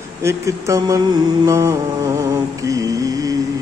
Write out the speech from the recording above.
एक तमन्ना की।